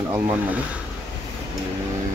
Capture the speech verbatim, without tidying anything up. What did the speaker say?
Alman malı. Ee,